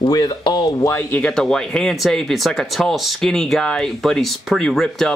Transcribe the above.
with all white. You got the white hand tape. It's like a tall, skinny guy, but he's pretty ripped up.